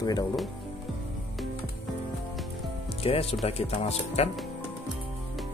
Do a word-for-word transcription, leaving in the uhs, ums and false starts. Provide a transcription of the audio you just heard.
Terlebih dahulu. Oke, sudah kita masukkan.